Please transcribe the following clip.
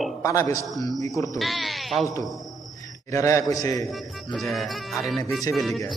পাড়া বেশ ই করতো, পালতো। এটারে কইছে যে আর এনে বেচে বেলিগে।